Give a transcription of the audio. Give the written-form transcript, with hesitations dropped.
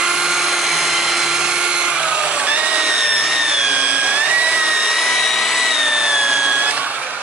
(no speech)